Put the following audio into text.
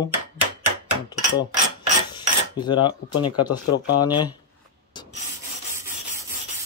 No, toto vyzerá úplne katastrofálne.